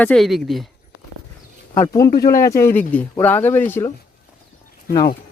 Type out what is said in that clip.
গেছে এই দিক দিয়ে, আর পুন্টু চলে গেছে এই দিক দিয়ে, ওরা আগে বেরিয়েছিল। নাও।